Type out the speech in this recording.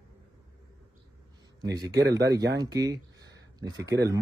Ni siquiera el Daddy Yankee, ni siquiera el.